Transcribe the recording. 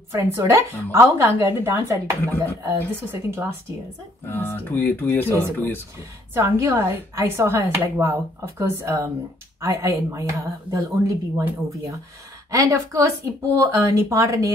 ஃப்ரெண்ட்ஸோட அவங்க அங்க வந்து டான்ஸ் ஆடிட்டு இருந்தாங்க. This was, I think, last year. 2 years, 2 years. So அங்கேயும் I saw her as like, wow, of course, I admire her. There'll only be one Oviya. And of course இப்போ நீ பாடுற.